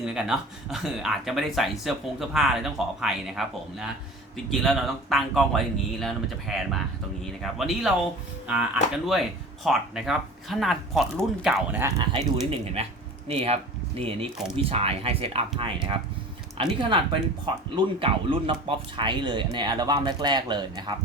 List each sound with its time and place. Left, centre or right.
0.0 s speech: centre
12.5 s speech: right